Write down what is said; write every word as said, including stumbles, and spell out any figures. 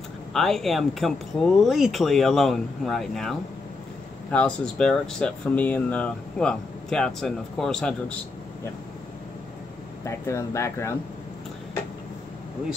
I am completely alone right now. House is bare except for me and the, well, cats and of course Hendrix, yeah, back there in the background. At least.